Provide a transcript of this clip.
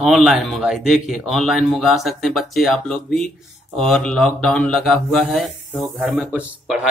Online मंगाई। देखिए online मंगा सकते हैं बच्चे आप लोग भी। और लॉकडाउन लगा हुआ है तो घर में कुछ पढ़ाई।